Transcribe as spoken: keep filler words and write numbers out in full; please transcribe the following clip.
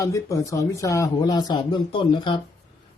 ที่เปิดสอนวิชาโหราศาสตร์เบื้องต้นนะครับ